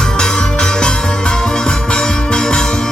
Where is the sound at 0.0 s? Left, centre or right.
Left.